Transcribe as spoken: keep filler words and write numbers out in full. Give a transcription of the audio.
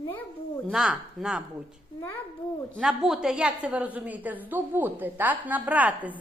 Не будь. На, набудь. Набудь. Набути, як це ви розумієте? Здобути, так? Набрати.